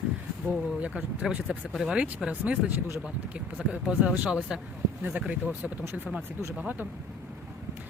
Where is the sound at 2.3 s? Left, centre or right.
Right.